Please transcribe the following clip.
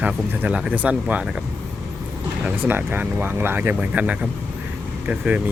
คาคุมชานชาลาก็จะสั้นกว่านะครับ ลักษณะการวางรางจะเหมือนกันนะครับ ก็คือมี